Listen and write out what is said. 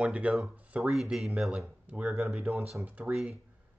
Going to go 3D milling. We are going to be doing some 3